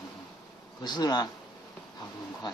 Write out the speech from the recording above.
可是呢，好得很快。